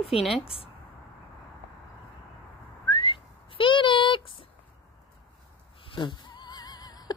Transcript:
Phoenix. Phoenix!